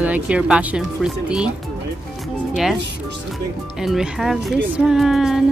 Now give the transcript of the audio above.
Like your passion fruit tea. Yes. And we have this one.